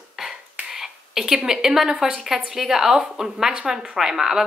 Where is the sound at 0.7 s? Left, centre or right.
Centre.